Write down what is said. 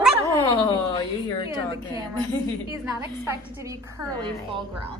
Oh, you hear her talking. The camera. He's not expected to be curly full grown.